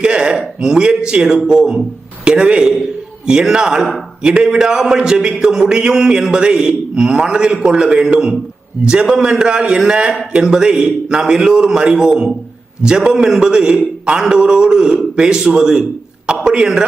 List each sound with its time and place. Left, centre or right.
0.0 s a man's voice: centre